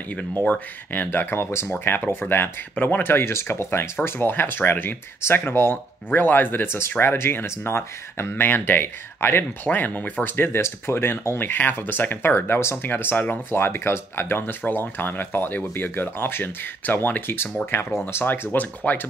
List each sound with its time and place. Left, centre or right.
0.5 s speech: left
1.3 s speech: left
1.9 s speech: left
6.0 s speech: left
8.5 s speech: left
9.7 s speech: left
10.3 s speech: left
12.8 s speech: left
13.5 s speech: left